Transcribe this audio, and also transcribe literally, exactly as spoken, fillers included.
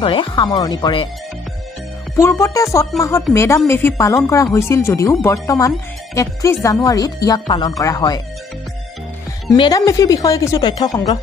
সামৰণি পৰে। পূৰ্বতে চ'ত মাহত মেডাম মেফি পালন কৰা হৈছিল যদিও বৰ্তমান একত্ৰিশ জানুৱাৰীত ইয়াক পালন কৰা হয়। মেডাম মেফিৰ বিষয়ে কিছু তথ্য সংগ্ৰহ।